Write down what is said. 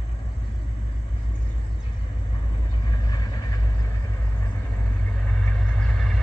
(no speech)